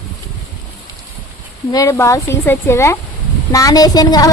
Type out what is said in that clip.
ఇంకా బాగా సీస్ వచ్చేవా? నానేసాను కాబట్టి.